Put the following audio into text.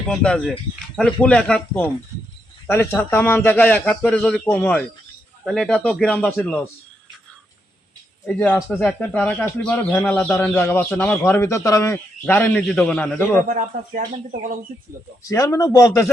পর্যন্ত আছে, তাহলে ফুল এক হাত কম, তাহলে তামান জায়গায় এক হাত করে যদি কম হয় তাহলে এটা তো গ্রামবাসীর লস। এই যে আস্তে আস্তে একটা ট্রাক আসলে পরে ভ্যানালা দাঁড়ান জায়গা পাচ্ছেন, আমার ঘরের ভিতর তার আমি গাড়ি নিতে দেবো না, দেবো। ব্যাপারে আপনার চেয়ারম্যানকে তো বলা উচিত ছিল তো। চেয়ারম্যানও বলতেছে।